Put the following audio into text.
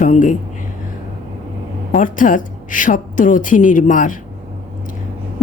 সঙ্গে, অর্থাৎ সপ্তরথিনীর মার।